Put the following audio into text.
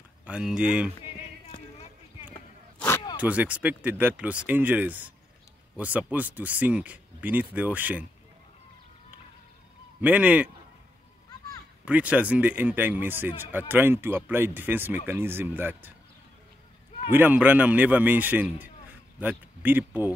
And it was expected that Los Angeles was supposed to sink beneath the ocean. Many preachers in the end time message are trying to apply defense mechanism that William Branham never mentioned that Billy Paul.